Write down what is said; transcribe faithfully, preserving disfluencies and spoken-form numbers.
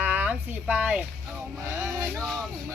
ามสี่ไป เอามาน้อง